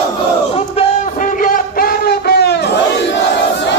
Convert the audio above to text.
सुखदेव सिंह के हत्यारों को।